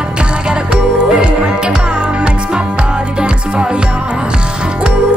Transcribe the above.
Gonna get a ooh, makes my body dance for ya. Ooh.